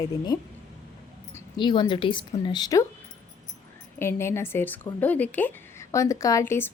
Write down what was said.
ಇದ್ದೀನಿ. ಈಗ 1 ಟೀ ಸ್ಪೂನಷ್ಟು ಎಣ್ಣೆನ ಸೇರಿಸ್ಕೊಂಡು ಇದಕ್ಕೆ ಒಂದು 1/4 ಟೀ.